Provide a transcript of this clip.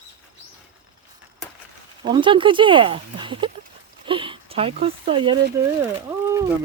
엄청 크지? 잘 컸어, 얘네들. 어우.